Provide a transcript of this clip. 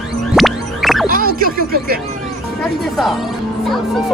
あ、オッケーオッケーオッケーオッケー。左でさ、そうそう。